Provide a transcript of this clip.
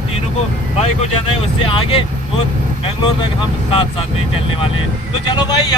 तीनों को भाई को जाना है उससे आगे और बेंगलोर तक हम साथ साथ में चलने वाले हैं। तो चलो भाई।